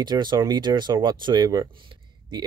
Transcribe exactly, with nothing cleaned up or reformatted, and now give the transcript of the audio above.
Meters or meters or whatsoever. The